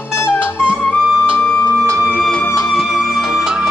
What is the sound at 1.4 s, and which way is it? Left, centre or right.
Music, left.